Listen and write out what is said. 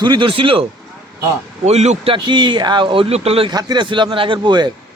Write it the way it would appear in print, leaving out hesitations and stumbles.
চুরি ধরছিল? হ্যাঁ। ওই লোকটা কি ওই লোকটার লোক খাতির ছিল আপনার আগের বউয়ের?